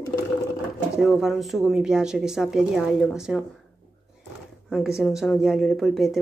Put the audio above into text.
Se devo fare un sugo mi piace che sappia di aglio, ma se no, anche se non sono di aglio le polpette,